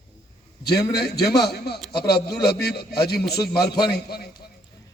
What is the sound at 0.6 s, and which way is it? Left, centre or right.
A man's voice, left.